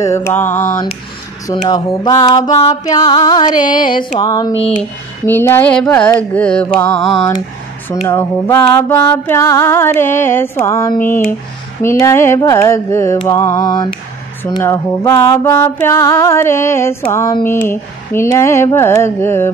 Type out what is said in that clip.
भगवान। सुनहु बाबा प्यारे स्वामी मिलय भगवान। सुनहु बाबा प्यारे स्वामी मिलय भगवान। सुनहु बाबा प्यारे स्वामी मिलय भगवान।